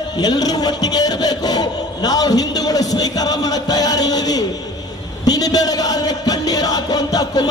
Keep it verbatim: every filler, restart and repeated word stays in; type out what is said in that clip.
ಎಲ್ಲರೂ ಒಟ್ಟಿಗೆ ಇರಬೇಕು. ನಾವು ಹಿಂದೂಗಳು ಸ್ವೀಕಾರ ಮಾಡಕ್ ತಯಾರಿದ್ದೀವಿ. ದಿನ ಬೆಳಗಾದ್ರೆ ಕಣ್ಣೀರು ಹಾಕುವಂತ ಕುಮಾರ.